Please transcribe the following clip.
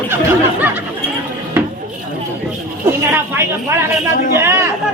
என்னடா பாய்ங்க கோலாகலமா இருக்குது?